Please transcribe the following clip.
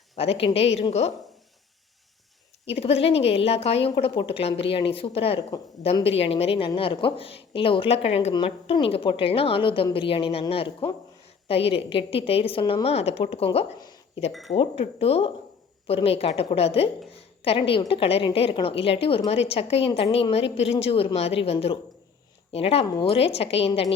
வதக்கிண்டே இருங்கோ. இதுக்கு பதிலாக நீங்கள் எல்லா காயும் கூட போட்டுக்கலாம். பிரியாணி சூப்பராக இருக்கும். தம் பிரியாணி மாதிரி நல்லா இருக்கும். இல்லை உருளைக்கிழங்கு மட்டும் நீங்கள் போட்டேன்னா ஆலு தம் பிரியாணி நல்லா இருக்கும். தயிர், கெட்டி தயிர் சொன்னோமா, அதை போட்டுக்கோங்க. இதை போட்டுட்டு பொறுமையை காட்டக்கூடாது, கரண்டியை விட்டு கிளறிண்டே இருக்கணும். இல்லாட்டி ஒரு மாதிரி சக்கையும் தண்ணியும் மாதிரி பிரிஞ்சு ஒரு மாதிரி வந்துடும். என்னடா மோரே சக்கையும் தண்ணி.